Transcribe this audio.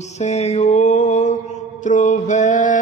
Senhor trovejou.